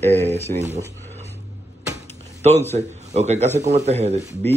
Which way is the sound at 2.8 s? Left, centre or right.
Right.